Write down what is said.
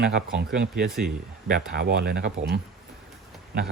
นะครับของเครื่อง PS4 แบบถาวรเลยนะครับผม